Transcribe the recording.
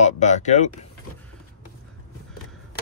Pop back out.